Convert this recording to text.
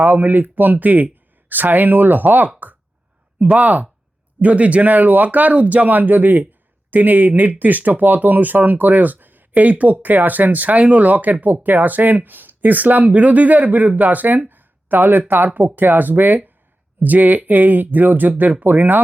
আওয়ামী লীগপন্থী শাহিনুল হক, বা যদি জেনারেল ওয়াকারুজ্জামান যদি তিনি নির্দিষ্ট পথ অনুসরণ করে এই পক্ষে আসেন, শাহিনুল হকের পক্ষে আসেন, ইসলাম বিরোধীদের বিরুদ্ধে আসেন, তাহলে তার পক্ষে আসবে যে এই গৃহযুদ্ধের পরিণাম।